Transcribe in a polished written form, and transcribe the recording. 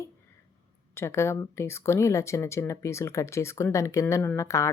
చక్కగా తీసుకొని ఇలా చిన్న చిన్న పీసులు కట్ చేసుకుని దాని కిందనున్న కాడ.